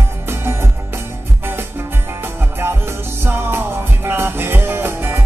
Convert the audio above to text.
I got a song in my head.